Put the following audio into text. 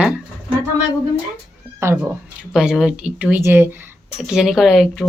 হ্যাঁ? না থামাইবো কেমনে? পারবো, চুপ হয়ে যাবো একটু। ওই যে কি জানি করে একটু।